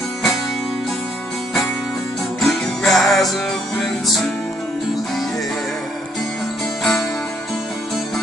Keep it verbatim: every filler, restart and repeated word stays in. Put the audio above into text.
Will you rise up into the air?